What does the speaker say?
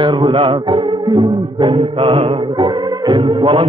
Verla sin pensar en su abandono.